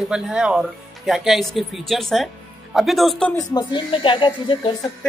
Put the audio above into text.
है और क्या क्या इसके फीचर्स हैं। अभी दोस्तों हम इस मशीन में क्या क्या चीज़ें कर सकते